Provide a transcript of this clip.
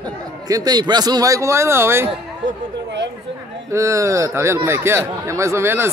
Quem tem pressa não vai com nós não, hein? Ah, tá vendo como é que é? É mais ou menos.